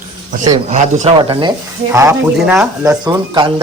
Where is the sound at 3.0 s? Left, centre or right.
Centre.